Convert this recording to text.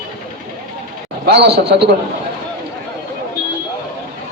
బాగా వస్తుంది, సర్దుకోండి.